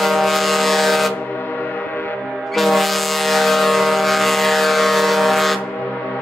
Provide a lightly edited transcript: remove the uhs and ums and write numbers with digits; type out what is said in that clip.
(no speech)